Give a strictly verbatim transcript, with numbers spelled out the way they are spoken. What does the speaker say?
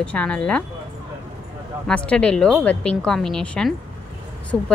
சேனலில். Mustard yellow with pink combination, super.